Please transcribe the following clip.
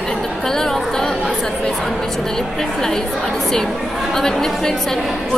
And the color of the surface on which the lip print lies are the same, or when lip prints and